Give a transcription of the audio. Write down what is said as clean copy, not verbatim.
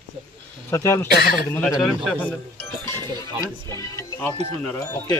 సచివాలయం స్టాఫ్ అంటే కొద్దిగా ముందుకు రండి. సచివాలయం స్టాఫ్ అందరు ఆఫీస్లో ఉన్నారా? ఓకే.